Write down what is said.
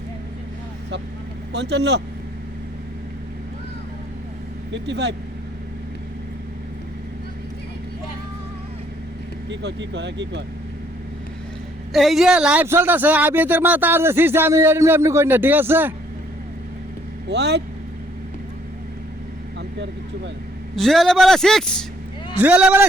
55, 55। কি কয়, কি কয়, কি কয়? এই যে লাইভ চলতেছে, আবিয়তের মা তার যে সিক্স, আমি এমনি এমনি কই না, ঠিক আছে? হোয়াইট। আম্পায়ার কিচ্ছু পায় না। জুয়েলে বলে সিক্স, জুয়েলে বলে।